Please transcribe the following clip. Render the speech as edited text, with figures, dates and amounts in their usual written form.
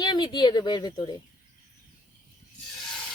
আমি দিয়ে দেবো এর ভেতরে।